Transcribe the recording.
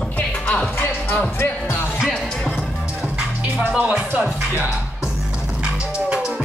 Ответ, ответ, ответ. Иванова Софья.